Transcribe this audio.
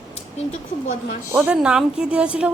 কিন্তু খুব বদমাশ। ওদের নাম কি দিয়েছিল?